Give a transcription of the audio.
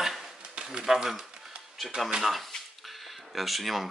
Niebawem czekamy na... Ja jeszcze nie mam.